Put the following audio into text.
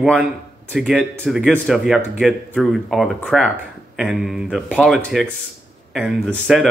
Want to get to the good stuff, you have to get through all the crap and the politics and the setup.